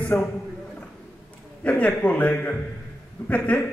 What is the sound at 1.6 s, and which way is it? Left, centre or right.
A man's voice, left.